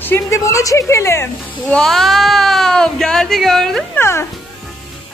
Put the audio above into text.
Şimdi bunu çekelim. Wow, geldi, gördün mü?